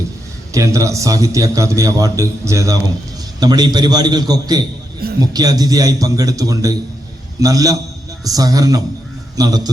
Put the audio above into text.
കേന്ദ്ര സാഹിത്യ academy award ജേതാവും നമ്മുടെ ഈ പരിപാടികൾക്കൊക്കെ മുഖ്യാതിഥിയായി പങ്കെടുത്തുകൊണ്ട് നല്ല സഹകരണം നടത്തുന്ന.